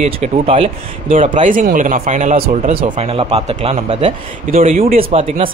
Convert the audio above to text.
BHK 2 toilet. இதோட pricing உங்களுக்கு நான் ஃபைனலாக சொல்கிறேன். ஸோ ஃபைனலாக பார்த்துக்கலாம் நம்ம அதை. இதோட யூடிஎஸ் பார்த்தீங்கன்னா.